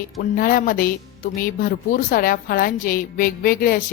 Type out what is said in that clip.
उन्हाळ्यामध्ये तुम्ही भरपूर साऱ्या फळांचे वेगवेगळे असे.